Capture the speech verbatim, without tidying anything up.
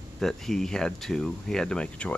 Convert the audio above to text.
that he had to he had to make a choice.